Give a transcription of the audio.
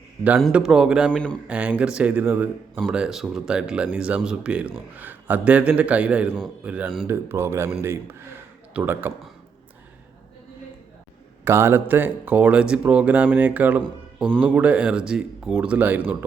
രണ്ട് പ്രോഗ്രാമിനും ആങ്കർ ചെയ്തിരുന്നത് നമ്മുടെ സുഹൃത്തായിട്ടുള്ള നിസാം സുപ്പി ആയിരുന്നു. അദ്ദേഹത്തിന്റെ കയ്യിലായിരുന്നു രണ്ട് പ്രോഗ്രാമിന്റെയും തുടക്കം. കാലത്തെ കോളേജ് പ്രോഗ്രാമിനേക്കാളും ഒന്നുകൂടെ എനർജി കൂടുതലായിരുന്നു കേട്ടോ.